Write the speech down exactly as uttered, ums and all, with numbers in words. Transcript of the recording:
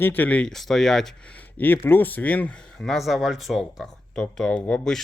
Стоять. І плюс він на завальцовках. Тобто в обичному